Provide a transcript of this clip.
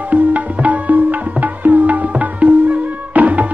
(no speech)